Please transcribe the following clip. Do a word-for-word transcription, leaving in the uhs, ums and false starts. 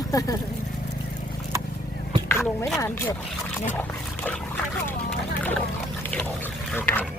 คุณลุงไม่ทานเผ็ดเนี่ย